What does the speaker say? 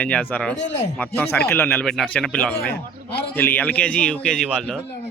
ఏం చేస్తారు, మొత్తం సర్కిల్లో నిలబెట్టినారు చిన్నపిల్లల్ని. వీళ్ళు ఎల్కేజీ యూకేజీ వాళ్ళు.